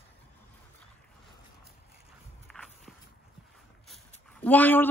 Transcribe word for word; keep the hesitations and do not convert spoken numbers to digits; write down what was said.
Why are